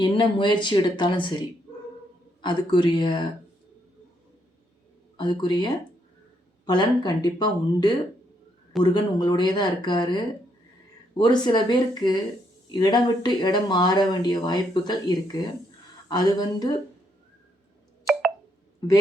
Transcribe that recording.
என்ன முயற்சி எடுத்தாலும் சரி, அதுக்குரிய பலன் கண்டிப்பாக உண்டு. முருகன் உங்களுடைய தான் இருக்கார். ஒரு சில பேருக்கு இடம் விட்டு இடம் மாற வேண்டிய வாய்ப்புகள் இருக்குது. அது வந்து.